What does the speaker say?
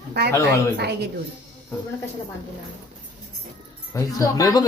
पाय हळूहळू पाय घे दोन. पूर्ण कशाला बांधू ना? भाई झोपले बघ.